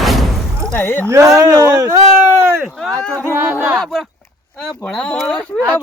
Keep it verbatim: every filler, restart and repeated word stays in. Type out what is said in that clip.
એ આ તો ભણા.